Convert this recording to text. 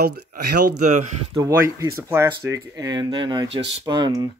I held the white piece of plastic, and then I just spun.